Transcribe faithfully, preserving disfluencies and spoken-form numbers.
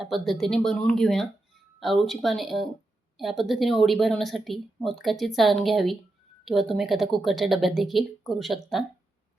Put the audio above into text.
या पद्धतीने बनवून घेऊया. अळूची पाने या पद्धतीने ओडी बनवण्यासाठी मोदकाची चाळण घ्यावी किंवा तुम्ही एखाद्या कुकरच्या डब्यात देखील करू शकता.